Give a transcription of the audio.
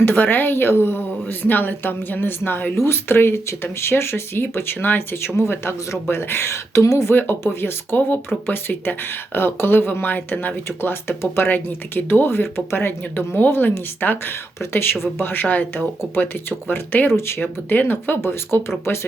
Дверей, зняли там, я не знаю, люстри чи там ще щось, і починається, чому ви так зробили. Тому ви обов'язково прописуйте, коли ви маєте навіть укласти попередній такий договір, попередню домовленість, так, про те, що ви бажаєте купити цю квартиру чи будинок, ви обов'язково прописуєте.